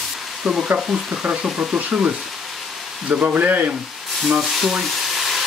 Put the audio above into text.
Чтобы капуста хорошо протушилась, добавляем настой.